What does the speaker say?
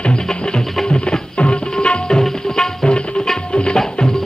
(no speech)